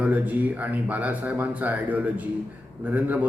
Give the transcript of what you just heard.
Ideology आणि बाळासाहेबांचा ideology, Narendra Modi.